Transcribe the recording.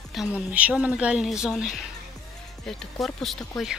Там вон еще мангальные зоны. Это корпус такой.